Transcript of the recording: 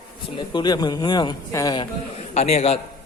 สมเด็จปู่เรียบเมืองเมืองอันนี้ก็